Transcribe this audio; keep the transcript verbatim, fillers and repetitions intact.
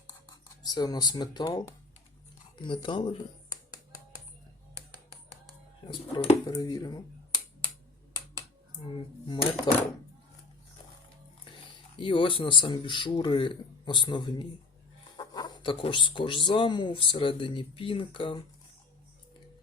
Це у нас метал. Метал вже. Зараз перевіримо. Метал. І ось у нас амбушюри основні. Також з кожзаму, всередині пінка.